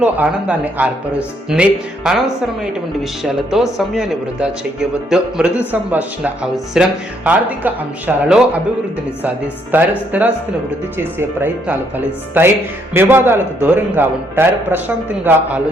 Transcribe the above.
ఆనందాన్ని ఏర్పరుస్తుంది. అనవసరమైనటువంటి విషయాలతో సమయాన్ని వృధా చేయవద్దు. మృదు సంభాషణ అవసరం. ఆర్థిక అంశాలలో అభివృద్ధిని సాధిస్తారు. స్థిరాస్తిని వృద్ధి చేసే ప్రయత్నాలు ఫలిస్తాయి. వివాదాలకు దూరంగా ఉంటారు. ప్రశాంతంగా.